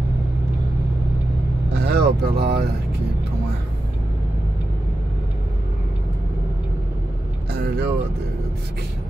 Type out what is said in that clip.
Evo belaja, ekipa moja. E, ljudi ljudski.